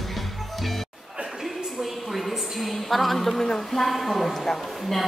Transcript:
Please wait for this train Parang ang dumi ng platform Wait lang.